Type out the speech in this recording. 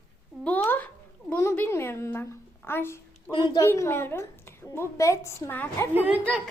Bunu bilmiyorum ben. Ay, bunu bilmiyorum. Bu Batman. Efendim.